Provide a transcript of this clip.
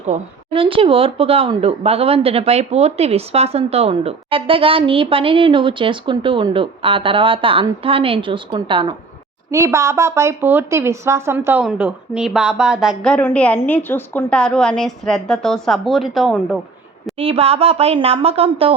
నుంచి ఓర్పుగా ఉండు. భగవంతునిపై పూర్తి విశ్వాసంతో ఉండు. శ్రద్ధగా నీ పనిని నువ్వు చేసుకుంటూ ఉండు. ఆ తర్వాత అంతా నేను చూసుకుంటాను. నీ బాబాపై పూర్తి విశ్వాసంతో ఉండు. నీ బాబా దగ్గరుండి అన్నీ చూసుకుంటారు అనే శ్రద్ధతో, సబూరితో ఉండు. నీ బాబాపై నమ్మకంతో.